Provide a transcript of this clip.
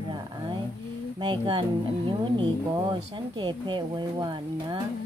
Ra ai. Maigan amyu ni gaw shanhte hpe woi wa nna,